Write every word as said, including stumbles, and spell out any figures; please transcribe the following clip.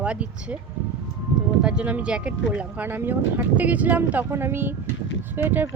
হাওয়া দিচ্ছে, তো তার জন্য আমি জ্যাকেট পরলাম, কারণ আমি যখন হাঁটতে গেছিলাম তখন আমি সোয়েটার।